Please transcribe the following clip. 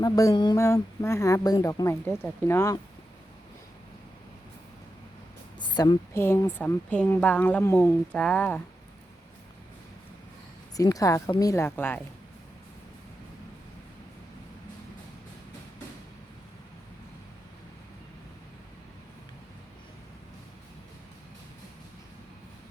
มาเบิงมาหาเบิงดอกไม้เด้อจ้ะพี่น้อง สำเพ็งสำเพ็งบางละมุงจ้า สินค้าเขามีหลากหลาย